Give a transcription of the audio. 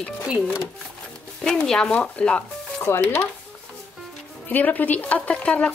Quindi prendiamo la colla, direi proprio di attaccarla.